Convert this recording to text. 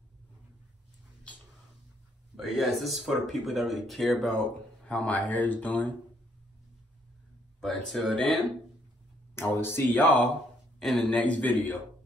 But yes, this is for the people that really care about how my hair is doing. But until then, I will see y'all in the next video.